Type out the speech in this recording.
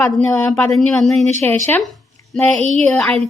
പതഞ്ഞ് വന്നതിന് ശേഷം ഈ.